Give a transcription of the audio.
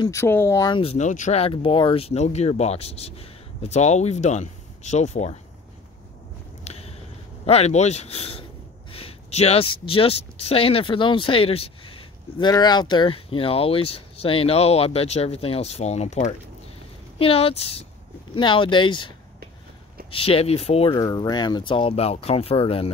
Control arms, no track bars, no gearboxes. That's all we've done so far. Alrighty, boys. Just saying that for those haters that are out there, you know, always saying, oh, I bet you everything else is falling apart. You know, it's nowadays Chevy, Ford, or Ram, it's all about comfort and